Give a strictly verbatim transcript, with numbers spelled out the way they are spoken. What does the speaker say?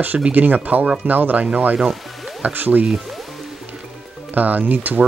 I should be getting a power-up now that I know I don't actually uh, need to worry.